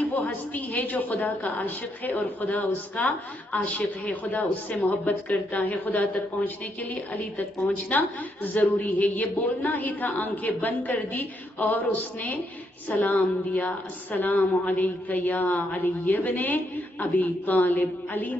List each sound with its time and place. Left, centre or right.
0.1 s speech: left